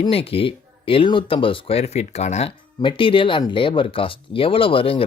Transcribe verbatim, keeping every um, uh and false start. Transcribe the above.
இன்றைக்கி எழுநூற்றம்பது square ஃபீட்கான material and labour cost எவ்வளோ வருங்கிற.